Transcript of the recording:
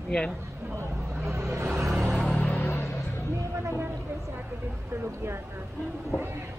Yan. Hindi ko nag-reply si Ate Bel, tulog yata.